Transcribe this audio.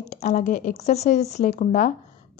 అలాగే ఎక్సర్సైజెస్ లేకుండా.